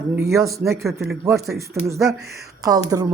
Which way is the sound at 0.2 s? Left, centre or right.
Centre.